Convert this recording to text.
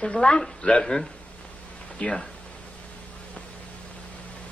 Lamp. Is that her? Yeah.